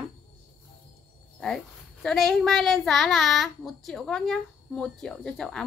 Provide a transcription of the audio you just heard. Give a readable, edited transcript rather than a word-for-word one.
Đấy. Chậu này Hinh Mai lên giá là 1 triệu các bác nhá. 1 triệu cho chậu ám.